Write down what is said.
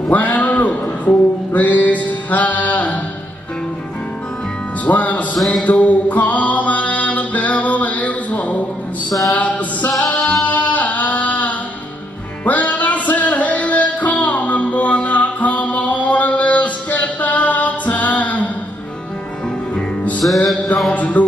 When I look for a place to hide, that's when I seen old Carmen and the devil, they was walking side by side. Well, I said, hey there, Carmen, boy, now come on and let's get downtown. He said, don't you know?